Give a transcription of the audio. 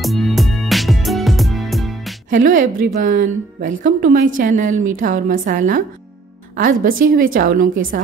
Hello everyone, welcome to my channel मीठा और मसाला। आज बचे हुए चावलों के साथ।